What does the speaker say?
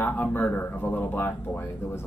Not a murder of a little black boy that was